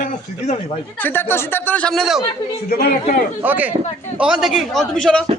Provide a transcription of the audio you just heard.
সিদ্ধার্থ, সিদ্ধার্থর সামনে যাও। ওকে, ওখান থেকে, তুমি সরো।